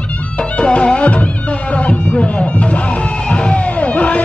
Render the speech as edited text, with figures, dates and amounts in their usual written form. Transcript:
Ponorogo.